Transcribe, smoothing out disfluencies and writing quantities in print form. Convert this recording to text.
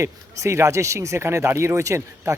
সেই রাজেশ সিং সেখানে দাঁড়িয়ে রয়েছেন। তা।